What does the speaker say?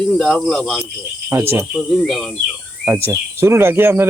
জিন্দা ওগুলা বানছে। আচ্ছা। জিন্দা বানছে। আচ্ছা, শুরুটা কি আপনার?